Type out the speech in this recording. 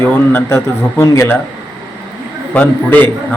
येऊन नंतर तो झोपून गेला. पण पुढे.